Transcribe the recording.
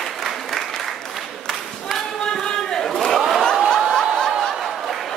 2100.